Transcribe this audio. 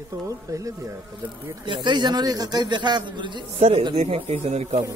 तो और पहले भी आया था जब 21 जनवरी का कहीं देखा है गुरुजी। सर देखें 21 जनवरी कब।